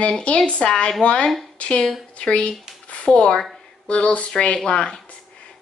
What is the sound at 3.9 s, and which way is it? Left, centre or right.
A woman's voice, left.